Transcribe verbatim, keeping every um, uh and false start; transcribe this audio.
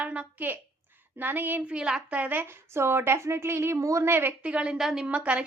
ಕಾರಣಕ್ಕೆ ನನಗೇನು ಫೀಲ್ ಆಗ್ತಾ ಇದೆ, ಸೊ ಡೆಫಿನೆಟ್ಲಿ ಇಲ್ಲಿ ಮೂರನೇ ವ್ಯಕ್ತಿಗಳಿಂದ ನಿಮ್ಮ ಕನೆಕ್ಷನ್.